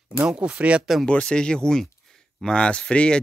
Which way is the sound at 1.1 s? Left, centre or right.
Centre.